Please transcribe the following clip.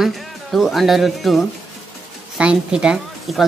2 under root 2 sine theta equal।